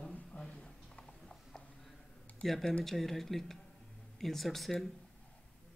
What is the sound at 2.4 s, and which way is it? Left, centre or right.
Speech, centre.